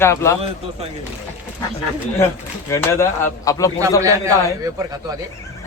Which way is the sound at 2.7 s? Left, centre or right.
Centre.